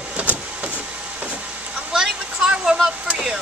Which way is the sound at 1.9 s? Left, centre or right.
Centre.